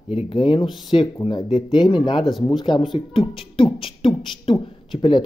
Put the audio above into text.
Ele ganha no seco, né? Determinadas músicas, a música tut, tut, tut, tut, tipo.